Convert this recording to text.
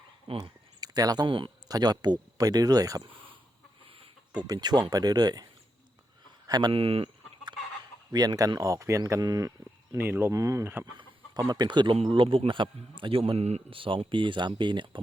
แต่เราต้องทยอยปลูกไปเรื่อยๆครับ ปลูกเป็นช่วงไปเรื่อยๆ ให้มัน เวียนกันออกเวียนกันนี่ล้มนะครับ เพราะมันเป็นพืชล้มลุกนะครับ อายุมัน2 ปี3 ปีเนี่ย